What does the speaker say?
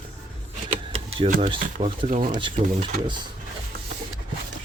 Cihazı açtık baktık ama açık yollamış biraz.